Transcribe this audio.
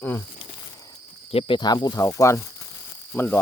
เก็บไปถามผู้เฒ่าก่อน มันดอก